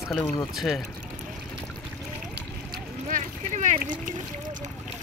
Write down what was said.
খালি উজোচ্ছে। মাছ খালি মার দিচ্ছে।